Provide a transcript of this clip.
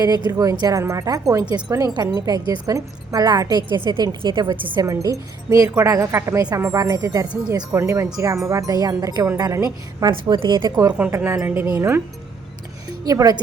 దగ్గర కోయించారనమాట. కోయించేసుకొని ఇంకా అన్ని ప్యాక్ చేసుకొని మళ్ళీ ఆటో ఎక్కేసి అయితే ఇంటికి అయితే వచ్చేసామండి. మీరు కూడా కట్టమైసమ్మ అమ్మవారిని అయితే దర్శనం చేసుకోండి. మంచిగా అమ్మవారి దయ అందరికీ ఉండాలని మనస్ఫూర్తిగా అయితే కోరుకుంటున్నానండి నేను. ఇప్పుడు వచ్చి.